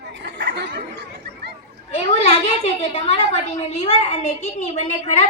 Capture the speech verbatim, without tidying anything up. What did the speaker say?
એવું લાગે છે કે તમારા પતિનું લીવર અને કિડની બંને ખરાબ.